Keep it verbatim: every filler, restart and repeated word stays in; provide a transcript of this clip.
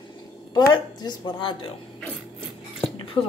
But this is what I do. You put